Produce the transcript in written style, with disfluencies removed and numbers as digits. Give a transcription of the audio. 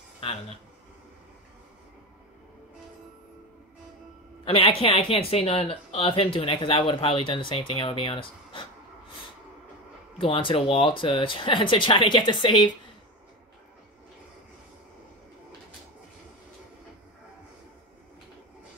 I don't know. I mean, I can't say none of him doing that because I would have probably done the same thing, I would be honest. Go onto the wall to try to get the save.